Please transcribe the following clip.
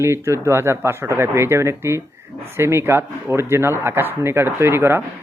14,500 টাকায় পেয়ে যাবেন একটি সেমি কাঠ, অরিজিনাল আকাশমণি কাঠের তৈরি করা।